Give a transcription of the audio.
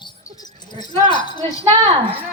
Krishna. Krishna.